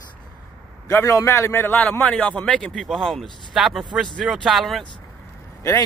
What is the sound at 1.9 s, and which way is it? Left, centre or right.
Speech, centre.